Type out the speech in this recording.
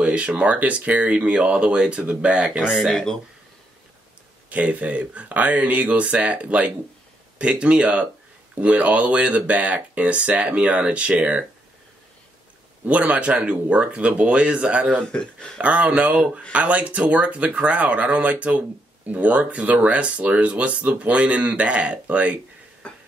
Shamarcus carried me all the way to the back and sat. Iron Eagle. Kayfabe. Iron Eagle sat, like, picked me up, went all the way to the back, and sat me on a chair. What am I trying to do? Work the boys? I don't know. I like to work the crowd. I don't like to work the wrestlers. What's the point in that? Like,